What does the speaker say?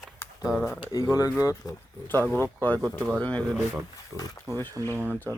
তারা ইগল এগ্রোর চারাগুলো ক্রয় করতে পারেন। এটা দেখুন, খুবই সুন্দর মানের চারা।